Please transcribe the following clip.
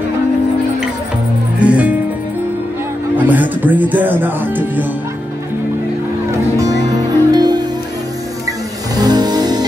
Yeah. I'm gonna have to bring it down an octave, y'all.